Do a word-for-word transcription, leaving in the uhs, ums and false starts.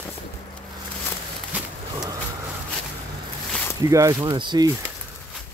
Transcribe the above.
You guys want to see